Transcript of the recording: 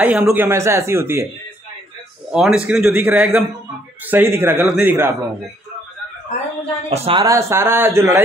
हम लोग की हमेशा ऐसी होती है। ऑन स्क्रीन जो दिख रहा है एकदम सही दिख रहा है, गलत नहीं दिख रहा आप लोगों को। और सारा जो लड़ाई।